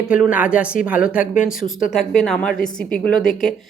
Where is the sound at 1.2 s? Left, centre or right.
Left.